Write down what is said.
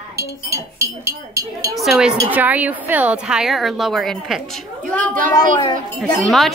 So is the jar you filled higher or lower in pitch? Lower. It's much